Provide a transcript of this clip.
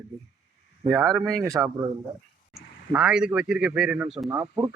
யாருமே இங்கே சாப்பிட்றதில்ல. நான் இதுக்கு வச்சிருக்க பேர் என்னன்னு சொன்னால் புடுக்க.